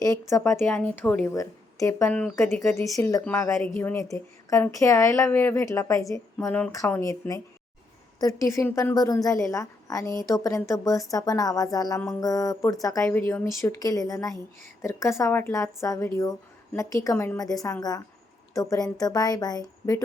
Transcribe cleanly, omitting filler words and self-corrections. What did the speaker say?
एक चपाती आणि थोडीवर, ते पण कधी कधी शिल्लक माघारी घेऊन येते, कारण खेळायला वेळ भेटला पाहिजे म्हणून खाऊन येत नाही. तर टिफिन पण भरून झालेला आणि तोपर्यंत बसचा पण आवाज आला. मग पुढचा काही व्हिडिओ मी शूट केलेला नाही. तर कसा वाटला आजचा व्हिडिओ नक्की कमेंटमध्ये सांगा. तोपर्यंत बाय बाय, भेटू.